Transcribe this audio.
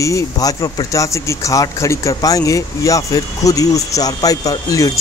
भाजपा प्रत्याशी की खाट खड़ी कर पाएंगे या फिर खुद ही उस चारपाई पर लेट।